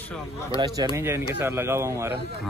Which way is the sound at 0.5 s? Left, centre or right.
Centre.